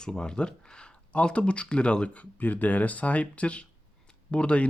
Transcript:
Vardır. 6,5 liralık bir değere sahiptir. Burada yine